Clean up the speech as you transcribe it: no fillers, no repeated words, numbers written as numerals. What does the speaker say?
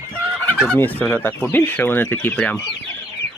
Тут місце вже так побільше, вони такі прям.